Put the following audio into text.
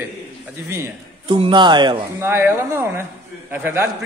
Adivinha? Tunar ela. Tunar ela não, né? Na verdade,